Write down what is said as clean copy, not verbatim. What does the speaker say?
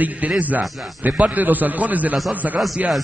Interesa. De parte de los halcones de la salsa, gracias.